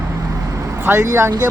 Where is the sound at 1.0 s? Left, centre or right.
Right.